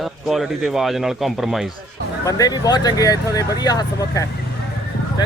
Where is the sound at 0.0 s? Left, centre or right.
Centre.